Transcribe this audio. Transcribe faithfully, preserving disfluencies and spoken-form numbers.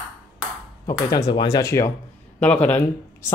OK，这样子玩下去哦。那么可能。